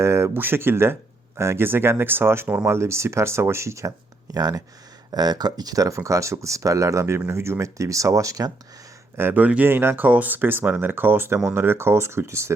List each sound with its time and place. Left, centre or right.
0.0 s a sound: right
0.3 s speech: right
4.4 s speech: right
5.6 s speech: right
9.1 s speech: right
9.4 s speech: right